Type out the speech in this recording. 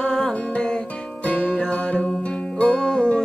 နဲ့တရားတော့အိုး။